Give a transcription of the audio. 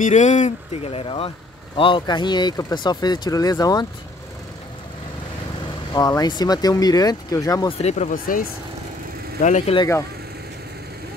Mirante, galera, ó. Ó o carrinho aí que o pessoal fez a tirolesa ontem. Ó, lá em cima tem um mirante que eu já mostrei pra vocês. Olha que legal.